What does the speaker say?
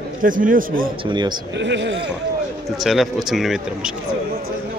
78. 78، 3800 درهم باش.